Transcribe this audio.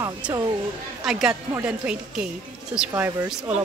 So I got more than 20K subscribers all.